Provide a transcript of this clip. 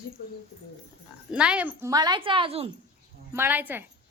नाही, मळायचं आहे अजून, मळायचं आहे.